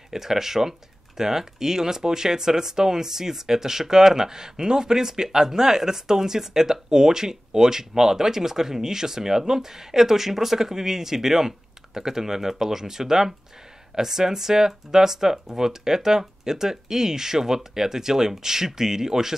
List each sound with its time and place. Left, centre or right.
0.1 s speech: centre